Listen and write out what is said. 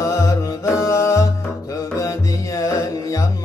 Tövbe diyen yanmaz.